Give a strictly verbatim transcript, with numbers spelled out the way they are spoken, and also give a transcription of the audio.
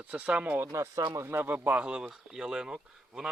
Це саме одна з самих невибагливих ялинок. Вона